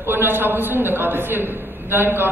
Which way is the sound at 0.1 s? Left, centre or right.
Right.